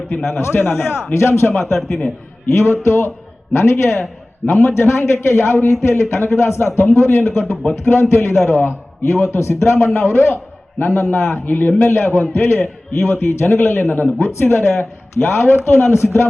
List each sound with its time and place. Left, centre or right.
0.3 s a man's voice: left
12.5 s a man's voice: left